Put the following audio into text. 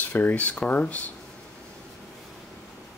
Fairy scarves.